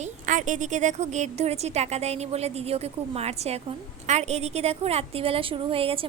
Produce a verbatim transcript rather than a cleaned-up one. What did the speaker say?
আর এদিকে দেখো গেট ধরেছি, টাকা দেয়নি বলে দিদি ওকে খুব মারছে এখন। আর এদিকে দেখো রাত্রিবেলা শুরু হয়ে গেছে।